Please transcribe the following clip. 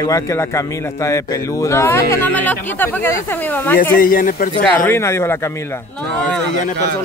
Igual que la Camila está de peluda. No, es que no me los quito porque dice mi mamá Y esa es higiene personal. Se arruina, dijo la Camila. No, esa es higiene personal.